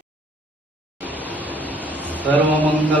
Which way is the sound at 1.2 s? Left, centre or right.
Centre.